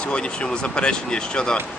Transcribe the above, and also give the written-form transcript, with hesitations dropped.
Сьогоднішньому запереченні щодо